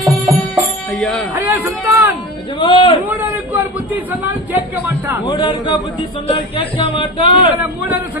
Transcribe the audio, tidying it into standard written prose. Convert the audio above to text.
ஐயா. அரே சுல்தான், மூடருக்கு ஒரு புத்தி சொன்னால் கேட்க மாட்டான். மூடருக்கு புத்தி சொன்னால் கேட்க மாட்டான். மூடர்.